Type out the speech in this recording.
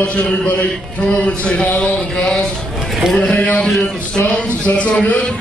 Everybody, come over and say hi to all the guys. We're going to hang out here at the Stones. Does that sound good?